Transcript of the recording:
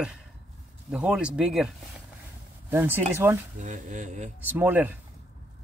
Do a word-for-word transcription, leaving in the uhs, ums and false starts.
The hole is bigger. Then see this one? Yeah, yeah, yeah. Smaller.